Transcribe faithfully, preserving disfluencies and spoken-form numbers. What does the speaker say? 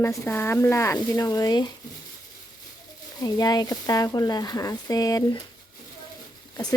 มาสามล้านพี่น้องเอ้ย ให้ยายกับตาคนละหาแสน ก็ซื้อ